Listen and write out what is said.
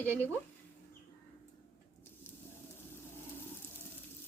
ভেজে নিব।